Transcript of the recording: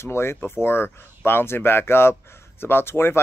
Before bouncing back up. It's about 25.